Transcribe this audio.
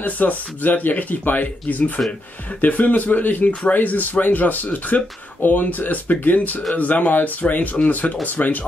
Seid ihr richtig bei diesem Film. Der Film ist wirklich ein crazy Strangers Trip und es beginnt, sag mal, strange und es hört auch strange.